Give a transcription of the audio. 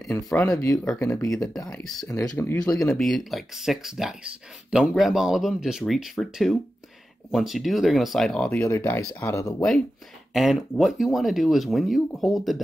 In front of you are going to be the dice, and there's usually going to be like 6 dice. Don't grab all of them, just reach for 2. Once you do, they're going to slide all the other dice out of the way. And what you want to do is when you hold the